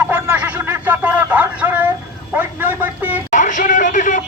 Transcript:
কন্যা শিশু নির্যাতন ও ধর্ষণের ওই নৈমিত্তিক ধর্ষণের অভিযোগ।